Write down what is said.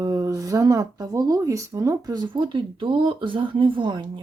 Занадта вологість, воно призводить до загнивання.